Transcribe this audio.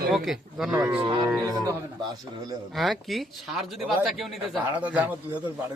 ওকে, ধন্যবাদ। হ্যাঁ, কি? সার যদি বাচ্চা কেউ নিতে চায়। ভাড়াটা আমার 2000।